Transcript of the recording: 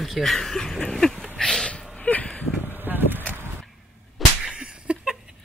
Thank you.